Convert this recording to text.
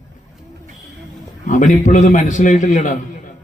അവനിപ്പോഴത് മനസ്സിലായിട്ടില്ലടാ.